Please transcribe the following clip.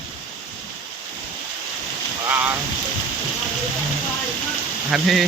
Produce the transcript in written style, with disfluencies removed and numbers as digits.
आणि.